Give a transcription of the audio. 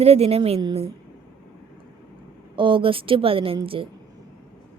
സ്വാതന്ത്ര്യദിനം എന്ന്? ഓഗസ്റ്റ് 15.